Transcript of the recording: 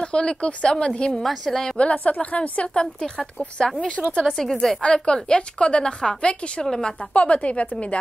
שלחו לי קופסה מדהימה שלהם ולעשות לכם סרטון פתיחת קופסה. מי שרוצה להשיג את זה, א' כל, יש קוד הנחה וקישור למטה, פה בתיבת המידע.